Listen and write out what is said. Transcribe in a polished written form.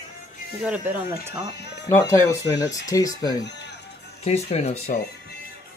You got a bit on the top there. Not tablespoon, it's teaspoon. Teaspoon of salt.